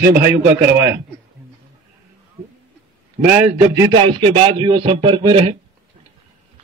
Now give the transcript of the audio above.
भाइयों का करवाया। मैं जब जीता उसके बाद भी वो संपर्क में रहे।